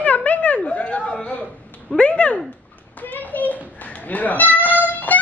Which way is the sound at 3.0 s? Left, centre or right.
Left.